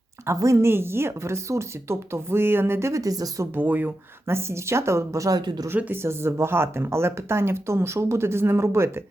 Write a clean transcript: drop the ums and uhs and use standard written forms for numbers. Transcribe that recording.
А ви не є в ресурсі, тобто ви не дивитесь за собою. У нас всі дівчата от бажають одружитися з багатим, але питання в тому, що ви будете з ним робити.